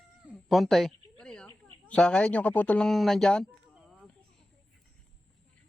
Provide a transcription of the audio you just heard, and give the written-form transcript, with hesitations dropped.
Ponte. Sa akin, yung kaputol ng nandyan.